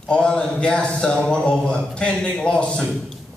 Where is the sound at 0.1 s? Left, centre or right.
Centre.